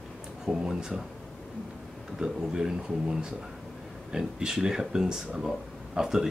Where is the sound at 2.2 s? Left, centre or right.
Centre.